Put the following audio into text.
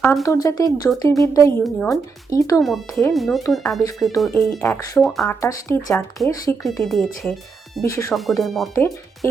আন্তর্জাতিক জ্যোতির্বিদ্যা ইউনিয়ন ইতোমধ্যে নতুন আবিষ্কৃত এই 128টি চাঁদকে স্বীকৃতি দিয়েছে। বিশেষজ্ঞদের মতে,